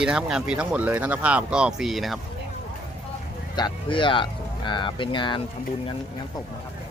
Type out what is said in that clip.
นะครับ งานฟรีทั้งหมดเลยท่านเจ้าภาพก็ฟรีนะครับ จัดเพื่อ เป็นงานทำบุญงานศพนะครับ